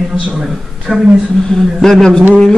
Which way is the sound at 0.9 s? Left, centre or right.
Right.